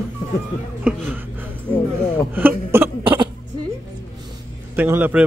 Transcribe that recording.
Oh, no. ¿Sí? Tengo la prueba.